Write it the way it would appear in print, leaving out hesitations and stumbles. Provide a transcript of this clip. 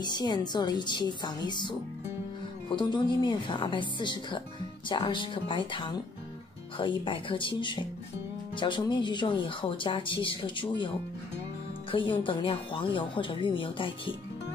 馅做了一期枣泥酥，普通中筋面粉240克，加20克白糖和100克清水，搅成面糊状以后，加70克猪油，可以用等量黄油或者玉米油代替。